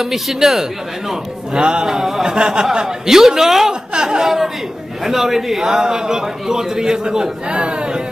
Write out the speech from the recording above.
Commissioner. Yes, I know. You know? I know already. 2 or 3 years ago.